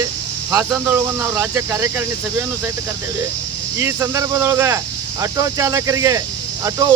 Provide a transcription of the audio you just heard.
ಹಾಸನದೊಳಗೆ ನಾವು ರಾಜ್ಯ ಕಾರ್ಯಕಾರಿಣಿ ಸಭೆಯನ್ನು ಸಹಿತ ಕರೆದೇವೆ. ಈ ಸಂದರ್ಭದೊಳಗೆ ಆಟೋ ಚಾಲಕರಿಗೆ ಆಟೋ.